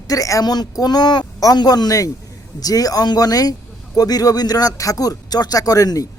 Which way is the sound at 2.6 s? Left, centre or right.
Left.